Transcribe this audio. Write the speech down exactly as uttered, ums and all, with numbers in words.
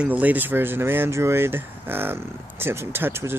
The latest version of Android, um, Samsung Touch, which is